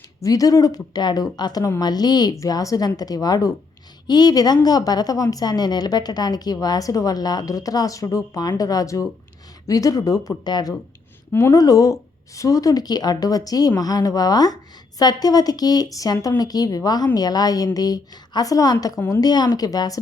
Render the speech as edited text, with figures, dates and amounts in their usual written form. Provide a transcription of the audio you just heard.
విదురుడు పుట్టాడు. అతను మళ్ళీ వ్యాసుడంతటి వాడు. ఈ విధంగా భరతవంశాన్ని నిలబెట్టడానికి వ్యాసుడు వల్ల ధృతరాష్ట్రుడు, పాండురాజు, విదురుడు పుట్టారు. మునులు సూతునికి అడ్డువచ్చి, మహానుభావ, సత్యవతికి శంతనునికి వివాహం ఎలా అయ్యింది? అసలు అంతకు ముందే ఆమెకి వ్యాసుడు